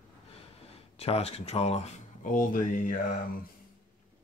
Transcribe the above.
Charge controller. All the